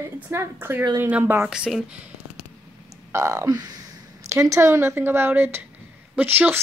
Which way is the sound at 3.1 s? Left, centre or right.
Right.